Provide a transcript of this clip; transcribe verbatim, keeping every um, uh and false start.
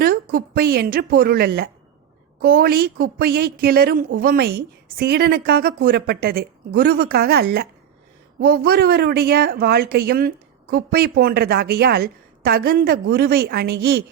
குப்பை என்று பொருளல்ல. கோழி குப்பையை கிளறும் உவமை சீடனுக்காக கூறப்பட்டது, குருவுக்காக அல்ல. ஒவ்வொருவருடைய வாழ்க்கையும் குப்பை போன்றதாகையால் தகுந்த குருவை அணுகி.